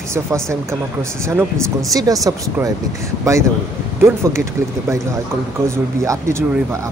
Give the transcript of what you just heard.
If it's your first time come across this channel, please consider subscribing. By the way, don't forget to click the bell icon because you'll be updated wherever I